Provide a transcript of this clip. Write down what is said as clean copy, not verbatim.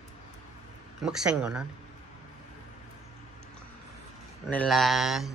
Mức xanh của nó. Nên là.